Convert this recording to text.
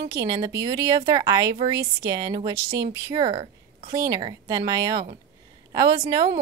Thinking in the beauty of their ivory skin, which seemed purer, cleaner than my own. I was no